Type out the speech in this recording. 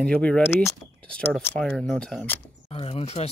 And you'll be ready to start a fire in no time. All right, I'm gonna try